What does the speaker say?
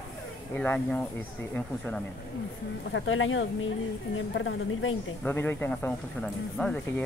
El año en funcionamiento. O sea, todo el año 2000, perdón, 2020. 2020 han estado en funcionamiento, ¿no? Desde que